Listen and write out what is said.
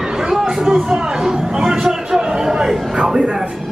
We lost Blue 5! I'm gonna try to draw them away! Copy that.